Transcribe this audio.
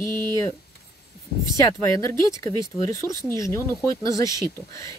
И вся твоя энергетика, весь твой ресурс нижний, он уходит на защиту.